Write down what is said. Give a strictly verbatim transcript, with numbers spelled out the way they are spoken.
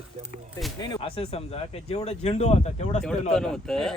नाही, नाही, असं समजा की जेवढा झेंडू होता तेवढाच तण तेवढं तण होता. होतं.